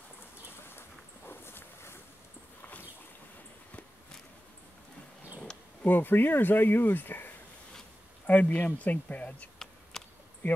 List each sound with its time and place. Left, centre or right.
0.7 s boat: left
5.9 s speech: left
9.9 s a sound: centre